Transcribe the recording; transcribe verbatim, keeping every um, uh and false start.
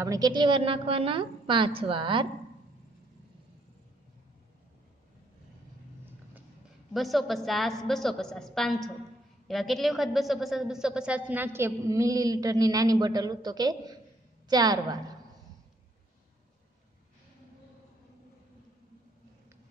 આપણે કેટલી વાર નાખવાના? પાંચ વાર. બસો પચાસ બસો પચાસ પાંચસો, એવા કેટલી વખત બસો પચાસ બસો પચાસ નાખીએ મિલીલીટરની નાની બોટલ? તો કે ચાર વાર.